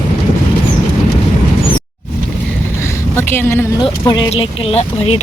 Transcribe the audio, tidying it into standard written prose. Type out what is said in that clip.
Okay, അങ്ങനെ നമ്മൾ പുഴയിലേക്കുള്ള വഴി.